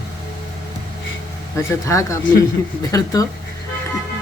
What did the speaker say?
আচ্ছা থাক, আপনি ব্যর্থ।